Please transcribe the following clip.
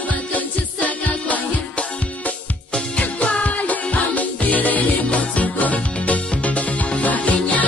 Ba tlo ntjhesa ka kwae. Pampiri le motsoko. Ga ke.